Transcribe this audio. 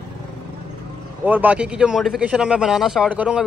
और बाकी की जो मॉडिफिकेशन है मैं बनाना स्टार्ट करूँगा।